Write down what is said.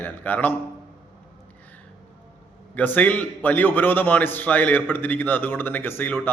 കാരണം ഗസയിൽ വലിയ ഉപരോധമാണ് ഇസ്രായേൽ ഏർപ്പെടുത്തിയിരിക്കുന്നത്. അതുകൊണ്ട് തന്നെ ഗസയിലോട്ട്